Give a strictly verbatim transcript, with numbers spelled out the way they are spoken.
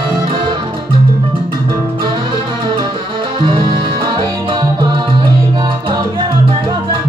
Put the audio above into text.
Yo quiero que gocen.